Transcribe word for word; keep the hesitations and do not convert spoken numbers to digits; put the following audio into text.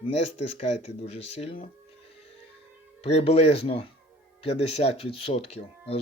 Не стискайте дуже сильно. Приблизно п'ятдесят відсотків.